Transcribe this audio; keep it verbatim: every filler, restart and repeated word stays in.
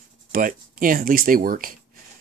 But yeah, at least they work.